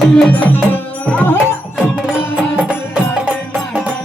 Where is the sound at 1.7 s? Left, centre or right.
Centre.